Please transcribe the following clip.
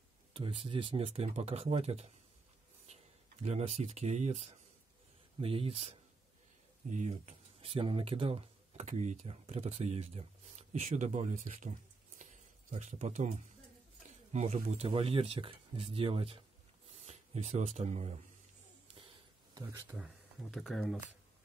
То есть здесь места им пока хватит для насидки яиц, на яиц. И вот сено накидал, как видите, прятаться есть где. Еще добавлю, если что. Так что потом можно будет и вольерчик сделать, и все остальное. Так что вот такая у нас.